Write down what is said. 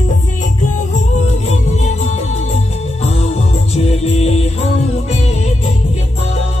से कहूँ धन्यवाद। आओ चले हम वेद के पास।